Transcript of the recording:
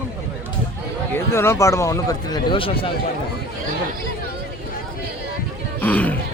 எது வேணாலும் பாடுமா, ஒன்றும் பிரச்சனை இல்லை. டிவோஷனல் சாங் பாடுங்க.